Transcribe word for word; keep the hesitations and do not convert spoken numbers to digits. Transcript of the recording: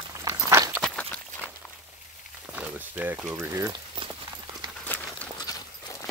Another stack over here.